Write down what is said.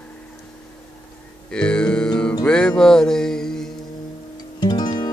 Everybody.